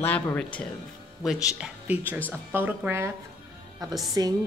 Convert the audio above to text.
Collaborative, which features a photograph of a scene.